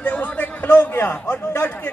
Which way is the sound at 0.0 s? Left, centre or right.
Left.